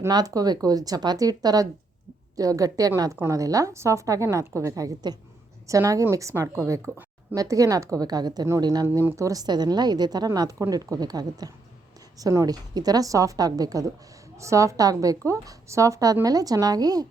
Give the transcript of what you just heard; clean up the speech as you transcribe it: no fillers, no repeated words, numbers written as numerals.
ನಾದ್ಕೋಬೇಕು. ಚಪಾತಿ ಹಿಟ್ಟು ಥರ ಗಟ್ಟಿಯಾಗಿ ನಾದ್ಕೊಳೋದಿಲ್ಲ, ಸಾಫ್ಟಾಗೆ ನಾದ್ಕೋಬೇಕಾಗುತ್ತೆ. ಚೆನ್ನಾಗಿ ಮಿಕ್ಸ್ ಮಾಡ್ಕೋಬೇಕು, ಮೆತ್ತಗೆ ನಾದ್ಕೋಬೇಕಾಗುತ್ತೆ. ನೋಡಿ, ನಾನು ನಿಮ್ಗೆ ತೋರಿಸ್ತಾ ಇದ್ದೀನಲ್ಲ, ಇದೇ ಥರ ನಾದ್ಕೊಂಡು ಇಟ್ಕೋಬೇಕಾಗುತ್ತೆ. ಸೊ ನೋಡಿ, ಈ ಥರ ಸಾಫ್ಟ್ ಆಗಬೇಕದು, ಸಾಫ್ಟ್ ಆಗಬೇಕು. ಸಾಫ್ಟ್ ಆದಮೇಲೆ ಚೆನ್ನಾಗಿ.